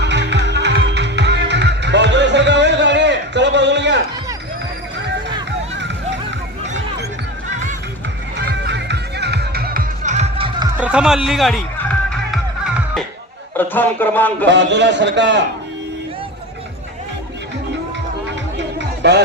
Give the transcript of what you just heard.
बाजूला सरका होय गाडी, चला बाजूला घ्या. प्रथम आलेली गाडी. प्रथम क्रमांक, बाजूला सरका.